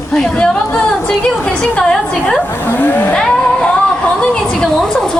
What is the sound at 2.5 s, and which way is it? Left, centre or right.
Speech, left.